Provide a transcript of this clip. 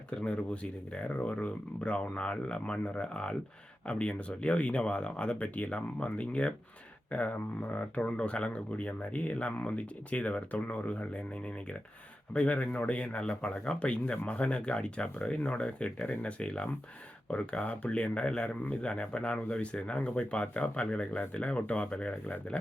திருநீறு பூசி இருக்கிறார், ஒரு பிரவுன் ஆள், மண்ணிற ஆள் அப்படின்னு சொல்லி ஒரு இனவாதம் அதை பற்றியெல்லாம் வந்து இங்கே டொரண்டோ கலங்கக்கூடிய மாதிரி எல்லாம் வந்து செய்தவர் 90கள் என்ன நினைக்கிறேன். அப்போ இவர் என்னுடைய நல்ல பழக்கம். அப்போ இந்த மகனுக்கு அடித்தா பிறகு என்னோட கேட்டார், என்ன செய்யலாம், ஒரு பிள்ளைண்டா எல்லாரும் இதுதானே. அப்போ நான் உதவி செய்தேன். அங்கே போய் பார்த்தா பல்கலைக்கழகத்தில், ஒட்டோவா பல்கலைக்கழகத்தில்.